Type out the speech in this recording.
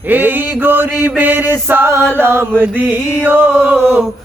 এই গরিবের সালাম দিও।